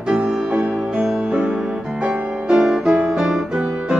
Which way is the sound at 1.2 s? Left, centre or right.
Centre.